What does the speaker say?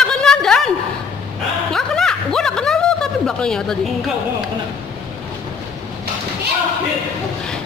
Kena dan. Nggak kena. Gua udah kena lu tapi belakangnya tadi. Enggak, gua nggak kena.